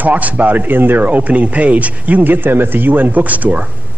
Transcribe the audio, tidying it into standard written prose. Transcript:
Talks about it in their opening page. You can get them at the UN bookstore.